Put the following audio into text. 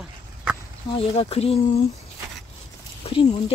얘가 그린 뭔데?